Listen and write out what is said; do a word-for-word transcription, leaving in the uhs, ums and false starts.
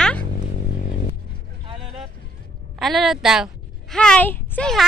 Alolot daw. Hi! Say hi!